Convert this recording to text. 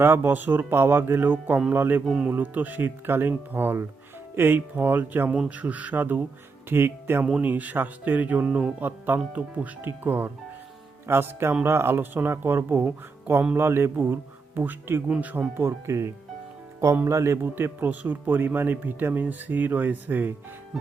সারা বছর পাওয়া গেলেও কমলালেবু মূলত শীতকালীন ফল। এই ফল যেমন সুস্বাদু, ঠিক তেমনই স্বাস্থ্যের জন্য অত্যন্ত পুষ্টিকর। আজকে আমরা আলোচনা করব কমলা লেবুর পুষ্টিগুণ সম্পর্কে। কমলা লেবুতে প্রচুর পরিমাণে ভিটামিন সি রয়েছে।